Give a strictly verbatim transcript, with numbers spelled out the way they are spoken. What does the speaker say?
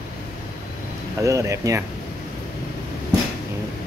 Rất là đẹp nha.